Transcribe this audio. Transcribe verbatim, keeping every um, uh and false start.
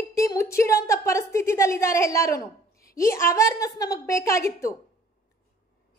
ಮುಚ್ಚಿಡೋಂಥ ಪರಿಸ್ಥಿತಿದಲ್ಲಿದ್ದಾರೆ ಎಲ್ಲಾರು. ಈ ಅವೇರ್ನೆಸ್ ನಮಗ್ ಬೇಕಾಗಿತ್ತು.